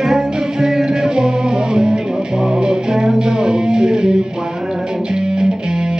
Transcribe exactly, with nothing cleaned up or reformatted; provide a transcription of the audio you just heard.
City woman and a bottle of Kansas City wine.